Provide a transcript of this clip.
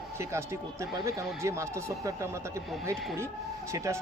সে কাজটি করতে পারবে, কারণ যে মাস্টার সফটওয়্যারটা আমরা তাকে প্রোভাইড করি সেটা।